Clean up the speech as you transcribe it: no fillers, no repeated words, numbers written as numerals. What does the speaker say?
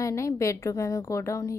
ନାଇଁ, ବେଡରୁମ୍ ଆମେ ଗୋ ଡାଉନ୍।